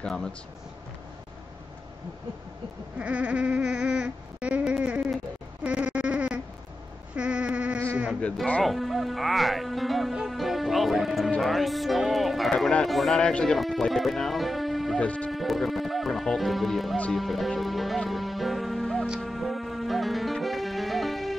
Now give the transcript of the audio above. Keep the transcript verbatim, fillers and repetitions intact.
Comments. Let's see how good this Oh, hi. Welcome to my school. All right, we're not we're not actually gonna play right now because we're gonna we're gonna halt the video and see if it actually works here.